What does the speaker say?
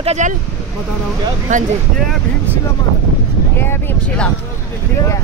का जल बता रहा हूँ। हाँ जी, ये है भीमशिला माता। ये है भीमशिला, ठीक है।